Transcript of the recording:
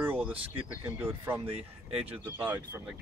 Or the skipper can do it from the edge of the boat, from the